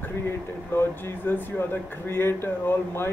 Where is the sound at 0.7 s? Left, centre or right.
Left.